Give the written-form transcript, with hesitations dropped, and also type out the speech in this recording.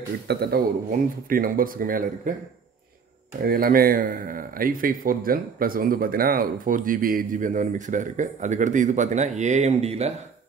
கிட்டத்தட்ட ஒரு 150 நம்பர்ஸுக்கு மேலே இருக்குது. இது எல்லாமே i5 4th gen plus வந்து பார்த்தீங்கன்னா ஒரு 4 GB 8 GB அந்த மாதிரி மிக்சடாக இருக்குது. அதுக்கடுத்து இது பார்த்தீங்கன்னா ஏஎம்டியில்.